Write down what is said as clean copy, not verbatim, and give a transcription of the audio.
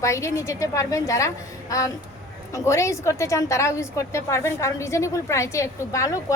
বাইরে নিয়ে যেতে পারবেন, যারা ঘরে ইউজ করতে চান তারাও ইউজ করতে পারবেন, কারণ রিজনেবল প্রাইসে একটু ভালো।